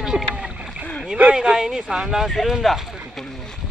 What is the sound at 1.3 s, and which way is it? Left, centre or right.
Speech, centre.